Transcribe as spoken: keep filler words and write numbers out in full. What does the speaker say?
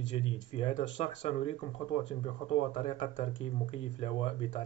جديد. في هذا الشرح سنريكم خطوة بخطوة طريقة تركيب مكيف الهواء بطريقة.